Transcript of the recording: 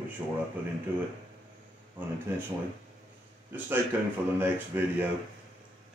Short I put into it unintentionally. Just stay tuned for the next video.